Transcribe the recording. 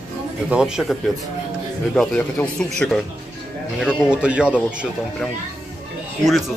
Это вообще капец. Ребята, я хотел супчика, мне какого-то яда вообще там прям курица.